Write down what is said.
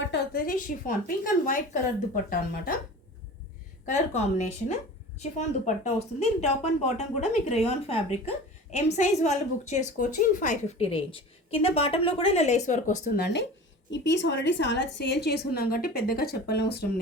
దుపట్టా వచ్చేసి chiffon, pink and white colour dupatta అనమాట. Colour combination chiffon dupatta వస్తుంది. Top and bottom కూడా మీకు rayon fabric. M size వాళ్ళు బుక్ చేసుకోవచ్చు ఇన్ 550 రేంజ్. కింద బాటంలో కూడా ఇలా లేస్ వర్క్ వస్తుందండి. ఈ పీస్ ఆల్రెడీ చాలా సేల్ చేసుకున్నాం కాబట్టి పెద్దగా చెప్పనవసరం.